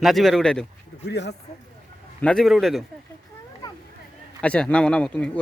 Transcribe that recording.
নাজিবের উঠাই দাও, নাজিবের উঠাই দাও। আচ্ছা নামো নামো তুমি।